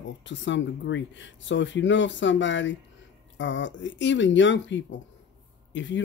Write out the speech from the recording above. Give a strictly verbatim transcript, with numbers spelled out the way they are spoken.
To some degree. So if you know of somebody, uh, even young people, if you